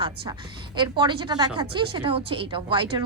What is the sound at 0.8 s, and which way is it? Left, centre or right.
Speech, centre.